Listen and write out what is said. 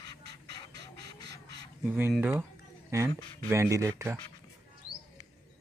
Window and ventilator.